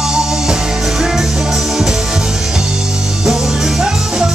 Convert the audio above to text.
Going up.